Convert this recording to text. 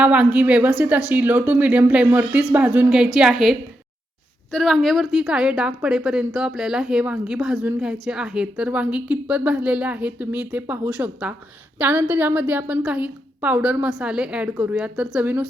वांगी व्यवस्थित अशी low to medium फ्लेमवरतीच भाजून घ्यायची आहेत. तर वांग्यावरती काळे डाग पडेपर्यंत आपल्याला हे वांगी भाजून घ्यायचे आहेत. तर वांगी कितपत भाजलेले आहेत तुम्ही इथे पाहू शकता. त्यानंतर यामध्ये आपण काही पावडर मसाले ॲड करूया. तर चवीनुसार.